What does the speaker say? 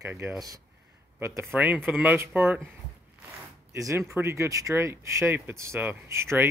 I guess. But the frame, for the most part, is in pretty good straight shape. It's straight.